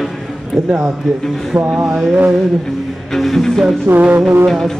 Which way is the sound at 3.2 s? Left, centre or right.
Centre.